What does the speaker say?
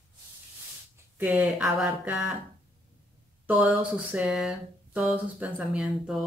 Que abarca todo su ser, todos sus pensamientos.